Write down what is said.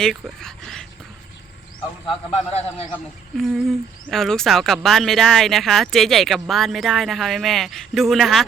เอาลูกสาวกลับบ้านมาได้ทำไงครับเนี่ย เอาลูกสาวกลับบ้านไม่ได้นะคะ เจ๊ใหญ่กลับบ้านไม่ได้นะคะแม่ๆดูนะคะ